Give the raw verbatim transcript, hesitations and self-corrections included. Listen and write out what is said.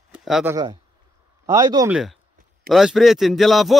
Iată așa. Hai, domnule, dragi prieteni, de la